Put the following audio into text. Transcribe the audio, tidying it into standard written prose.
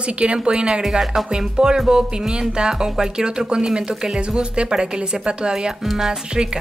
Si quieren pueden agregar ajo en polvo, pimienta o cualquier otro condimento que les guste para que les sepa todavía más rica.